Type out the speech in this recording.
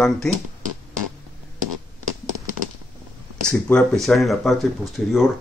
Se puede apreciar en la parte posterior.